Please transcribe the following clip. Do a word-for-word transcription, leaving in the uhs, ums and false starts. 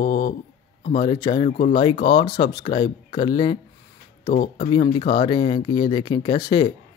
हमारे चैनल को लाइक और सब्सक्राइब कर लें। तो अभी हम दिखा रहे हैं कि ये देखें कैसे।